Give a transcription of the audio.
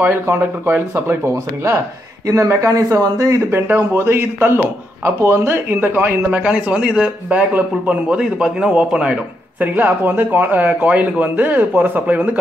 Contactor காயிலுக்கு supply போகும், சரிங்களா? இந்த மெக்கானிசம் வந்து இது பெண்ட் ஆகும்போது இது தள்ளும். அப்போது வந்து இந்த மெக்கானிசம் வந்து இது பேக்கில் புல் பண்ணும்போது இது பார்த்தீங்கன்னா ஓப்பன் ஆகிடும், சரிங்களா? அப்போ வந்து காயிலுக்கு வந்து போகிற சப்ளை வந்து